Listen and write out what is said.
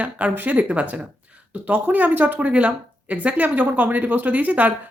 কারণ সে দেখতে পাচ্ছে না। তো তখনই আমি চট করে গেলাম। এক্স্যাক্টলি আমি যখন কমিউনিটি পোস্টটা দিয়েছি তার